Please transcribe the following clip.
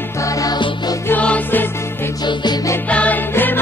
Para otros dioses hechos de metal, de